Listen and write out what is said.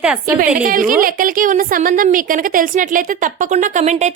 ఈ బెండకాయలకి లెక్కలకి ఉన్న సంబంధం మీకు కనుక తెలిసినట్లయితే తప్పకుండా కమెంట్ అయితే.